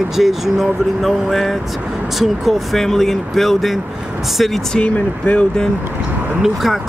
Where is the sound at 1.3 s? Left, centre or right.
Centre.